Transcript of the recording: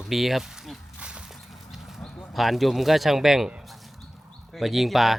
ดีครับ ผ่านยมก็ช่างแบง มายิงปลา